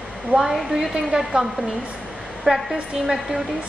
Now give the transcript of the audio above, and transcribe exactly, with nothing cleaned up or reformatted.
Why do you think that companies practice team activities?